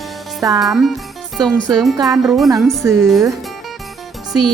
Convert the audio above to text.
3. ส่งเสริมการรู้หนังสือ 4.